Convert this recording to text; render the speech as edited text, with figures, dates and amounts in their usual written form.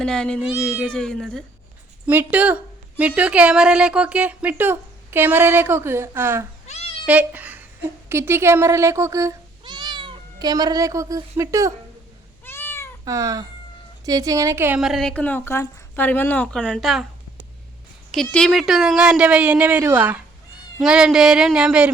ഞാനിന്ന് വീഡിയോ ചെയ്യുന്നത്. മിട്ടു, മിട്ടു ക്യാമറയിലേക്കൊക്കെ, മിട്ടു ക്യാമറയിലേക്കൊക്ക്. ആ ഏ കിറ്റി ക്യാമറയിലേക്കൊക്ക്, ക്യാമറയിലേക്കൊക്ക് മിട്ടു. ആ ചേച്ചി ഇങ്ങനെ ക്യാമറയിലേക്ക് നോക്കാൻ പറയുമ്പോൾ നോക്കണം കേട്ടാ. കിറ്റി മിട്ടു നിങ്ങൾ എന്റെ വയ്യന്നെ വരുവാ. നിങ്ങൾ രണ്ടുപേരും ഞാൻ വരും.